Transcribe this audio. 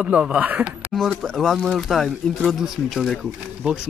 Od nowa. One more time, introduce me, człowieku. Box.